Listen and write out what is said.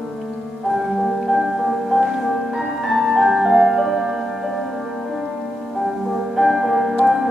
(no speech)